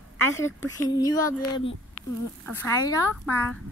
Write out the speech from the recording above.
Eigenlijk begint nu al de vrijdag, maar...